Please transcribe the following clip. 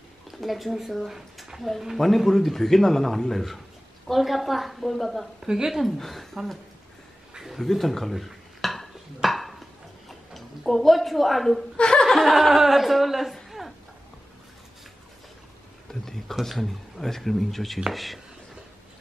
ལ་བྱུང་སོང་། པ་ནི་པུ་རི་འདི་བོད་སྐད་ནང་ལབ་ན་ག་འདྲ་ལབ་ཡོད། གོལ་ག་པ། གོལ་ག་པ། བོད་སྐད་ཐོན་ག་ལ། བོད་སྐད་ཐོན་ག་ལ་ཡོད། གོ་གོ་ཆུ་ཨ་ལུ། ཚོ་ལ། ད་དེ་ཁ་ས་ནི་ཨའི་སི་ཀྲིམ་ཨིན་ཇོ་བྱེད་དུ་ཤི།